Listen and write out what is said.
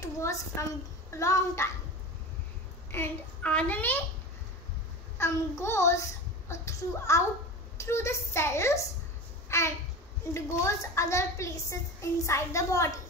It was from a long time. And RNA goes throughout through the cells and goes other places inside the body.